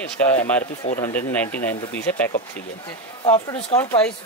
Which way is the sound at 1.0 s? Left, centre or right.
Centre.